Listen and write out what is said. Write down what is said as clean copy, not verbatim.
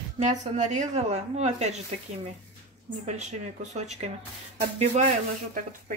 Мясо нарезала, ну, опять же, такими небольшими кусочками. Отбиваю, ложу так вот в